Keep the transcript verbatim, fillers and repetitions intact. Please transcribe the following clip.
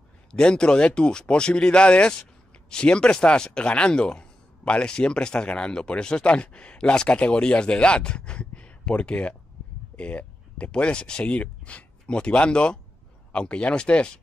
Dentro de tus posibilidades, siempre estás ganando, ¿vale? Siempre estás ganando. Por eso están las categorías de edad, porque eh, te puedes seguir motivando, aunque ya no estés.